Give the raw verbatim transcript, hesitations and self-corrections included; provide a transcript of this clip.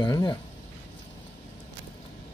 นะเนี่ย